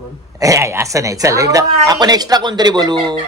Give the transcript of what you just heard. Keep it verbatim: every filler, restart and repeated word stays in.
ए, आई, असं नाही, चल एकदा आपण एक्स्ट्रा कोणतरी बोलू.